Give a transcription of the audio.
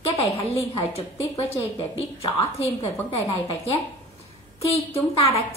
Các bạn hãy liên hệ trực tiếp với Trang để biết rõ thêm về vấn đề này bạn nhé. Khi chúng ta đã